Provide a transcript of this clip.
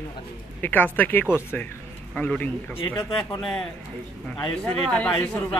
এই কাজটা কে করছে, আনলোডিং কাজটা? এটা তো এখন আইওসির, এটা তো আইওসির উপর।